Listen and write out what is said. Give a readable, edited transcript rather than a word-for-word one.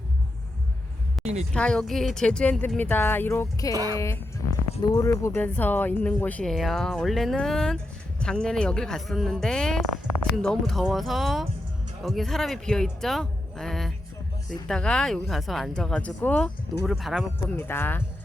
자, 여기 제주핸드입니다. 이렇게 노을을 보면서 있는 곳이에요. 원래는 작년에 여길 갔었는데 지금 너무 더워서 여기 사람이 비어 있죠. 예. 그래서 이따가 여기 가서 앉아가지고 노을을 바라볼 겁니다.